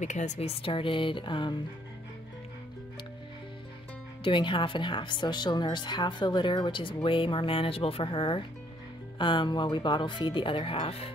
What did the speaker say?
Because we started doing half and half. So she'll nurse half the litter, which is way more manageable for her, while we bottle feed the other half.